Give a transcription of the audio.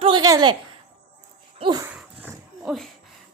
Kale.